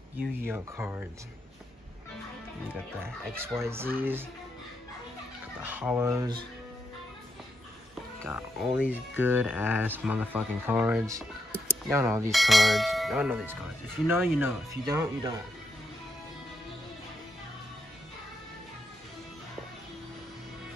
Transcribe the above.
Yu-Gi-Oh cards. You got the XYZs, got the holos, got all these good ass motherfucking cards. Y'all know these cards. Y'all know these cards. If you know, you know. If you don't, you don't.